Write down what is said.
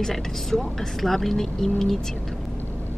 Это все ослабленный иммунитет.